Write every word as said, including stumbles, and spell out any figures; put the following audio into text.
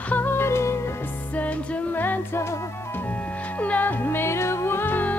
Heart is sentimental, not made of wood.